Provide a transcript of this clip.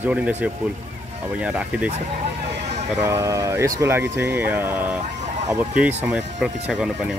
जोडिँदैछ यो पुल, अब यहाँ राखिँदैछ। तर यसको लागि चाहिँ अब केही समय प्रतीक्षा गर्नुपर्ने।